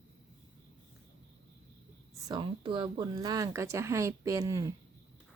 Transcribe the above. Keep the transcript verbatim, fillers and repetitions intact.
สองตัวบนล่างก็จะให้เป็น